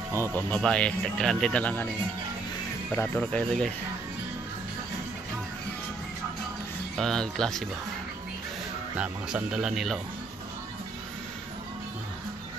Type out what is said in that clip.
Oh, pambabae, tag 300 na lang ani. Barato ra kayo guys. Klase ba? Na mga sandalan nila oh.